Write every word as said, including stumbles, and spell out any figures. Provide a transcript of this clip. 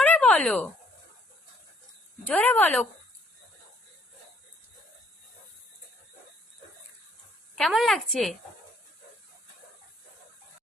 বলো, জোরে বলো, কেমন লাগছে?